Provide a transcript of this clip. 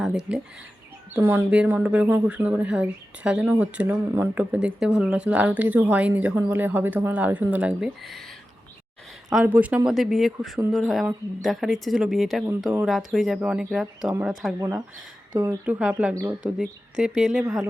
না দেখলে। তো বিয়ের মণ্ডপের ওখানে খুব সুন্দর করে সাজানো হচ্ছিলো, মণ্ডপে দেখতে ভালো লাগছিলো। আরও তো কিছু হয়নি, যখন বলে হবে তখন আরও সুন্দর লাগবে। আর বৈষ্ণব মতে বিয়ে খুব সুন্দর হয়, আমার খুব দেখার ইচ্ছে ছিল বিয়েটা, কিন্তু রাত হয়ে যাবে, অনেক রাত, তো আমরা থাকবো না, তো একটু খারাপ লাগলো। তো দেখতে পেলে ভালো।